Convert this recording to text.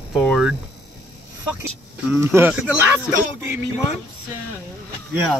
Ford. Fucking. The last dog gave me one. Yeah.